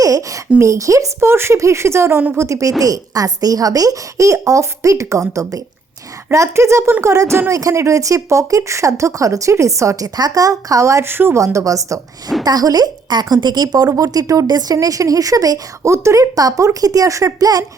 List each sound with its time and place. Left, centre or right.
0.0 s a sound: right
0.6 s a woman's voice: right
10.2 s speech: right
11.3 s a woman's voice: right